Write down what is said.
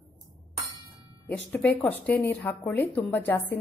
ಎಷ್ಟು ಬೇಕೋ ಅಷ್ಟೇ ನೀರು ಹಾಕ್ಕೊಳ್ಳಿ, ತುಂಬ ಜಾಸ್ತಿ.